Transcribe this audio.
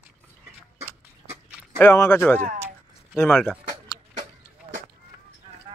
এই আমার কাছেও আছে এই মালটা।